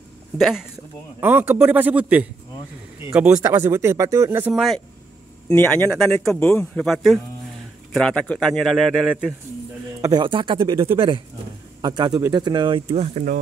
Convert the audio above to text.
Deh. Oh, kebun di Pasir Putih. Oh, Pasir Putih. Kebun ustaz Pasir Putih. Lepah tu nok semai, niatnyo nok tane kebun. Lepah tu tera takut tanyo dale tu. Abih, hok tu aka tubik doh tu be deh. Aka tubik doh keno itu lah, keno.